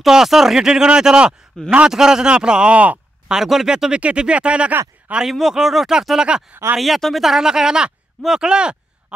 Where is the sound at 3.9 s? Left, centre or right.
Right.